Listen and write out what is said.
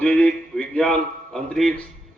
ઔદ્યોગિક, વિજ્ઞાન, અંતરિક્ષ.